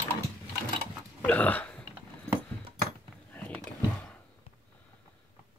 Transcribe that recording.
There you go.